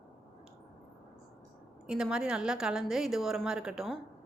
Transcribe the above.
இந்த மாதிரி நல்லா கலந்து இது ஓரமாக இருக்கட்டும்.